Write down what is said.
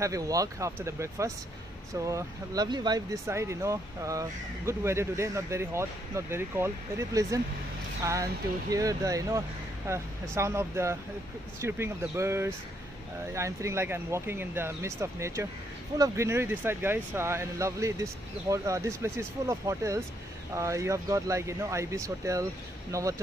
Have a walk after the breakfast. So lovely vibe this side, you know, good weather today, not very hot, not very cold, very pleasant. And to hear the, you know, sound of the chirping of the birds, I'm feeling like I'm walking in the midst of nature. Full of greenery this side, guys, and lovely. This place is full of hotels. You have got like, you know, Ibis Hotel, Novotel.